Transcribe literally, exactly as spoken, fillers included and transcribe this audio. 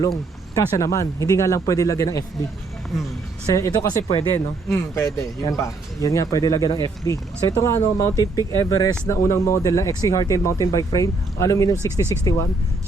Kasya naman, hindi nga lang pwede lagyan ng F B. Mm. So, ito kasi pwede, no? Mm, pwede. Yung Yan. pa. Yan nga, pwede lagyan ng F B. So ito nga, ano, Mountain Peak Everest na unang model ng X C Hardtail Mountain Bike Frame, aluminum sixty sixty-one.